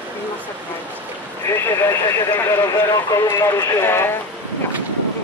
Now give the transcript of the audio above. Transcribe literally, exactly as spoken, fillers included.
Masakra jest. dwieście dwadzieścia siedem zero zero, kolumna ruszyła. E, no.